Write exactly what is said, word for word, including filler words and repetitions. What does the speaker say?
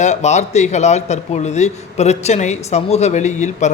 வார்த்தைகளால் தற்பொழுது பிரச்சனை சமூக வெளியில் பர.